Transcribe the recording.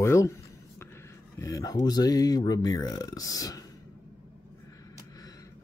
And Jose Ramirez.